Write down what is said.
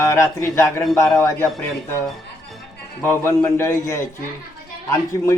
रात्री जागरण 12 वाजेपर्यंत भाऊबंद मंडळी घ्यायची. आमची.